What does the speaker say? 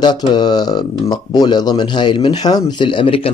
مقبولة ضمن هاي المنحة مثل American.